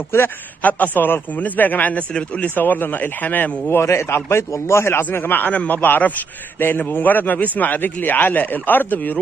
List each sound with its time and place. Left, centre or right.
0.1 s a man's voice: left
0.6 s speech: left
2.5 s speech: left